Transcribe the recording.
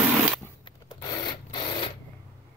(no speech)